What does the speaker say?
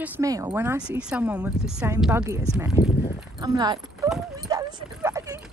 Just me, or when I see someone with the same buggy as me, I'm like, oh, we got the same buggy.